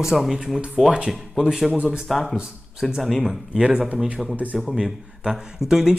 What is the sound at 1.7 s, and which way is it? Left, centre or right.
Speech, right.